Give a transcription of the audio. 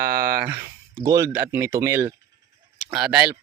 Gold at Methomyl. Dahil